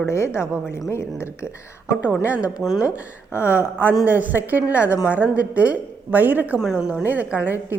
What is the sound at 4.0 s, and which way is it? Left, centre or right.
Speech, right.